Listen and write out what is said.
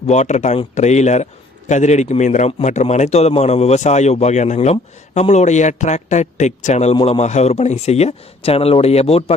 Water tank, trailer, கதிரடிக்கும் இயந்திரம் மற்றும் அனைத்து விதமான விவசாய உபகரணங்களும் நம்மளுடைய tractor tech channel மூலமாக விற்பனை செய்ய சேனலுடைய போட்.